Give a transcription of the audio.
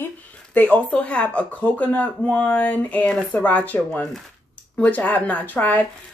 They also have a coconut one and a sriracha one, which I have not tried.